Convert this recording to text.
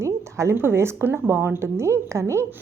తాలింపు వేసుకున్నా బాగుంటుంది, కానీ.